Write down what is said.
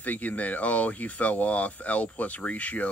Thinking that, oh, he fell off, L plus ratio.